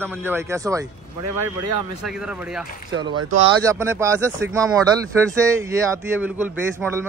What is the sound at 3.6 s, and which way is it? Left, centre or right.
Speech, centre.